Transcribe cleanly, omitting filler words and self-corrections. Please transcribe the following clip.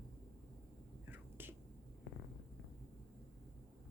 이렇게.